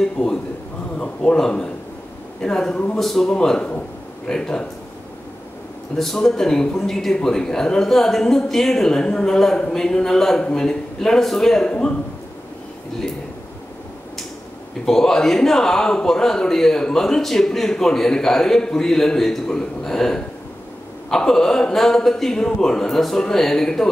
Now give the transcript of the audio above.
போகுது. போலாமே, ஏன்னா அது ரொம்ப சுகமாக இருக்கும், ரைட்டா? அந்த சுகத்தை நீங்கள் புரிஞ்சுக்கிட்டே போறீங்க. அதனால தான் அது இன்னும் தேடலை, இன்னும் நல்லா இருக்குமே, இன்னும் நல்லா இருக்குமேன்னு. இல்லைன்னா சுவையாக இருக்குமா? இல்லைங்க. இப்போ அது என்ன ஆக போறேன், அதோடைய மகிழ்ச்சி எப்படி இருக்கும்னு எனக்கு அறவே புரியலன்னு வைத்துக் கொள்ளுங்களேன். அப்போ நான் அதை பத்தி விரும்புவேன். நான் சொல்றேன், என்கிட்ட.